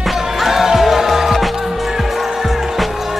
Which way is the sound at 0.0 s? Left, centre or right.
Centre.